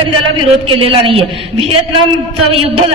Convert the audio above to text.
त्याला विरोध केलेला नाहीये. व्हिएतनामचं युद्ध.